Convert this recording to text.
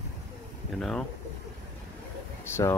You know? So.